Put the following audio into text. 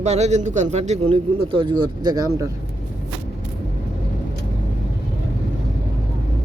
বারে যেন দোকান ফাটি গুলো তো জায়গা আমরা।